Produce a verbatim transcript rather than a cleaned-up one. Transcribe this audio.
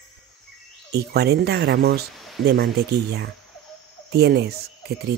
y cuarenta gramos de mantequilla. Tienes que triturar.